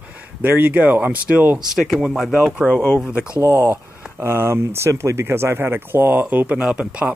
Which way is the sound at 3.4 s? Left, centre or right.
Right.